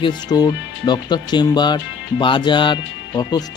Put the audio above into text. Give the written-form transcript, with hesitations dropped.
Store, doctor chamber, বাজার, auto.